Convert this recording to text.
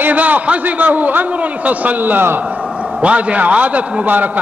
اذا حزبه امر فصلى۔ واجہ عادت مبارکہ۔